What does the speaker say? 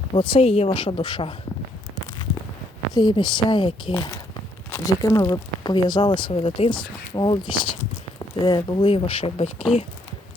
Бо це і є ваша душа. Це є місця, з якими ви пов'язали своє дитинство, молодість, де були ваші батьки.